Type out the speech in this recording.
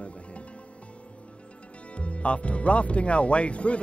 After rafting our way through the